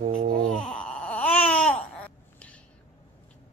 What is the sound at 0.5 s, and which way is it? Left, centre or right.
Baby cry, centre.